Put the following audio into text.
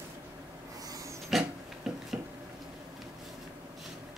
(no speech)